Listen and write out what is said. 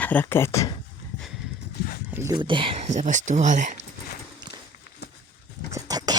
Ракет. Люди забастували. Це таке.